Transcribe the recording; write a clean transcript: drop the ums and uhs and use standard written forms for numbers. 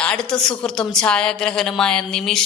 അടുത്ത സുഹൃത്തും ഛായാഗ്രഹകനുമായ നിമിഷ്.